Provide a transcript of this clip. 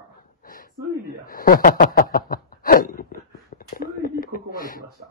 ついにや。ついにここまで来ました。